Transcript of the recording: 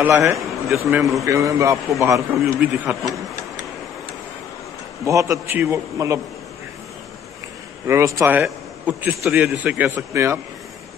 है जिसमें हम रुके हुए हैं। मैं आपको बाहर का व्यू भी दिखाता हूँ। बहुत अच्छी वो मतलब व्यवस्था है, उच्च स्तरीय जिसे कह सकते हैं आप।